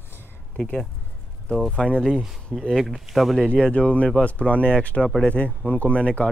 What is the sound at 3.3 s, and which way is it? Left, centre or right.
Speech, centre.